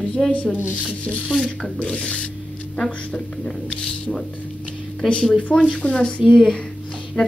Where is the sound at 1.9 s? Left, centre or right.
Left.